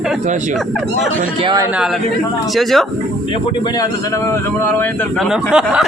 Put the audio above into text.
તો શું કોઈ કહેવાય ના હાલત. શું શું? ડેપ્યુટી બન્યા હતા, જમણવાર હોય અંદર.